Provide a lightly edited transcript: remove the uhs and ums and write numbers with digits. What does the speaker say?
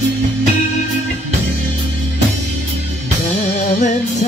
Valentine.